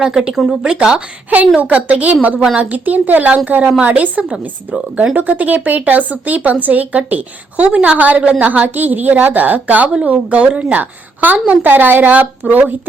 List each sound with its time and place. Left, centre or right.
0.0 s speech: centre
1.5 s a woman's voice: right
10.1 s a woman's voice: right